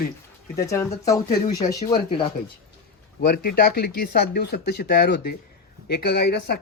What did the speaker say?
की त्याच्यानंतर चौथ्या दिवशी अशी वरती टाकायची. वरती टाकली की 7 दिवसात तशी तयार होते. एका गाईला.